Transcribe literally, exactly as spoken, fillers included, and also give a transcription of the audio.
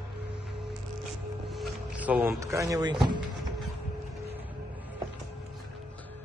Салон тканевый.